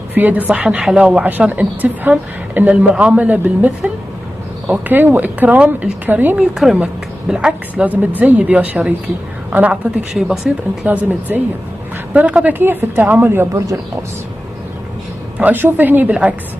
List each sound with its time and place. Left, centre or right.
0.1 s a woman's voice: right
6.5 s a woman's voice: centre
10.9 s a woman's voice: right
15.3 s a woman's voice: right